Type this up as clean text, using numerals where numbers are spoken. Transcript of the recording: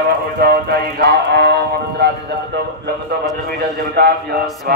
ओम रुद्रादि लंबतो भद्रपीठ देवताभ्यो।